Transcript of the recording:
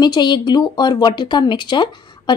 हमें चाहिए ग्लू और वाटर का मिक्सचर। और